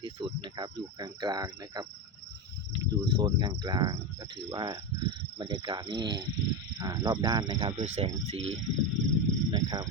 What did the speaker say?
ที่สุดนะครับ อยู่กลางๆนะครับ อยู่โซนกลางๆก็ถือว่า บรรยากาศนี่ รอบด้านนะครับ ด้วยแสงสี นะครับ